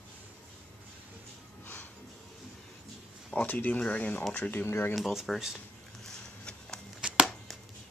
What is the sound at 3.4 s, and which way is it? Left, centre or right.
Speech, left.